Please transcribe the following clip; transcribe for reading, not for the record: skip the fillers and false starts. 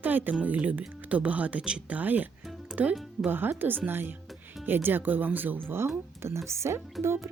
Читайте, мої любі, хто багато читає, той багато знає. Я дякую вам за увагу та на все добре.